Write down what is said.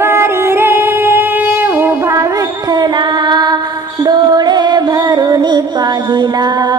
रे उभा विठ्ठला, डोळे भरून पाहिला.